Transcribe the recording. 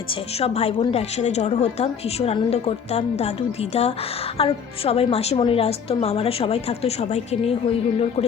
সব ভাই বোনরা একসাথে জড়ো হতাম, ভীষণ আনন্দ করতাম। দাদু দিদা আর সবাই, মাসিমণিরা আসতো, মামারা সবাই থাকতো, সবাইকে নিয়ে হই হুল্লোড় করে।